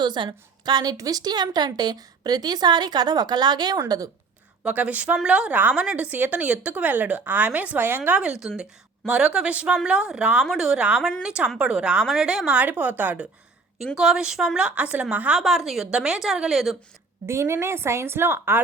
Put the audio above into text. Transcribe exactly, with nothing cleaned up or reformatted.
చూశాను. కానీ ట్విస్ట్ ఏమిటంటే ప్రతిసారి కథ ఒకలాగే ఉండదు. ఒక విశ్వంలో రావణుడు సీతను ఎత్తుకు వెళ్ళడు, ఆమె స్వయంగా వెళ్తుంది. మరొక విశ్వంలో రాముడు రావణుని చంపడు, రావణుడే మాడిపోతాడు. ఇంకో విశ్వంలో అసలు మహాభారత యుద్ధమే జరగలేదు. దీనినే సైన్స్లో.